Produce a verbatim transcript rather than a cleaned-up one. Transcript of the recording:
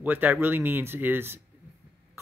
What that really means is